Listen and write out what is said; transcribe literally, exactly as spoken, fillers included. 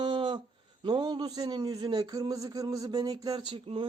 Ne oldu senin yüzüne? Kırmızı kırmızı benekler çıkmış.